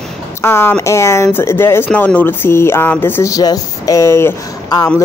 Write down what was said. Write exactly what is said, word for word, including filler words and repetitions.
Um, and there is no nudity. Um, this is just a um,